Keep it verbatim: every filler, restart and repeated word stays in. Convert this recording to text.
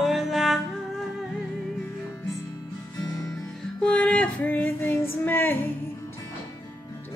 Lies when everything's made.